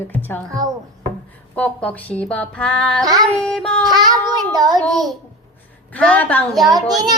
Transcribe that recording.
그쵸. 아우. 꼭꼭 씹어 밥을 먹고 밥은 너지. 가방 메고 여기는.